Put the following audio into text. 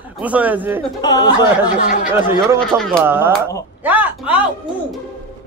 웃어야지. 웃어야지. 그렇지. 여러분 통과. 야, 아, 우.